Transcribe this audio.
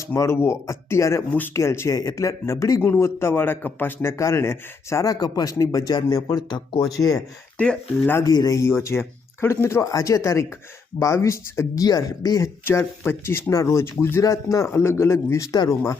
મળવો અત્યારે મુશ્કેલ છે. એટલે નબળી ગુણવત્તાવાળા કપાસને કારણે સારા કપાસની બજારને પણ ધક્કો છે તે લાગી રહ્યો છે. ખેડૂત મિત્રો, આજે તારીખ 22/11/2025ના રોજ ગુજરાતના અલગ અલગ વિસ્તારોમાં.